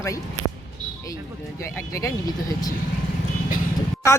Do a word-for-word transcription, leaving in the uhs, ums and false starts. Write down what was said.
সবাই এই এক জায়গায় মিলিত হয়েছি।